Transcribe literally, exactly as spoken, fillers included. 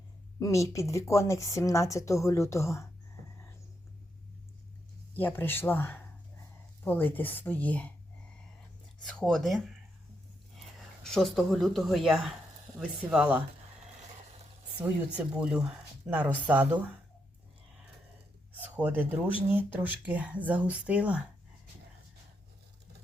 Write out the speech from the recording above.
Мій підвіконник сімнадцятого лютого. Я прийшла полити свої сходи. шостого лютого я висівала свою цибулю на розсаду. Сходи дружні, трошки загустила.